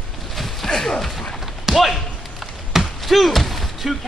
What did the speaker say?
1, 2, 2.